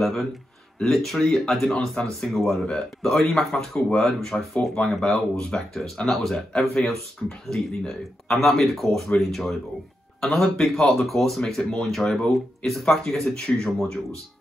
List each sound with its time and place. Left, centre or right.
0.7 s speech: centre
6.3 s speech: centre